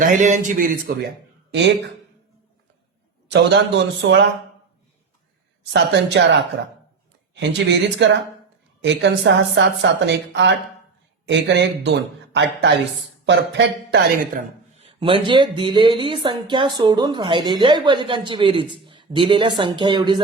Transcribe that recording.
राहिलेल्यांची बेरीज करूया. 1, 14 2 16, 7 4 11. ह्यांची बेरीज करा. 1 6 7, 7 1 8, 1 1 2, 28. परफेक्ट आले मित्रांनो. म्हणजे दिलेली संख्या सोडून राहिलेल्या विभाजकांची बेरीज दिलेल्या संख्या एवढी.